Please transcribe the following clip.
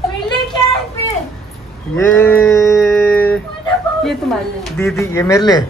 मेरे लिए क्या है फिर? ये तुम्हारे लिए। दीदी, ये मेरे लिए।